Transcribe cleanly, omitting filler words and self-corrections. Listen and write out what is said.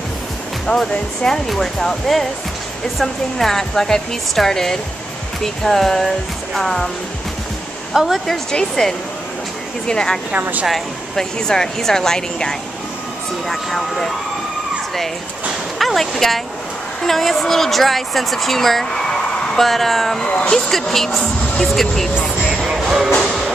Oh, the insanity workout. This is something that Black Eyed Peas started because, oh look, there's Jason. He's gonna act camera shy, but he's our lighting guy. See that guy over there today. I like the guy. You know, he has a little dry sense of humor, but he's good peeps. He's good peeps.